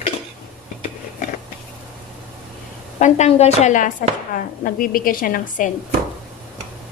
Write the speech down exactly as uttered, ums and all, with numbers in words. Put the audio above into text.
Pantanggal siya lasa, tsaka nagbibigay siya ng scent.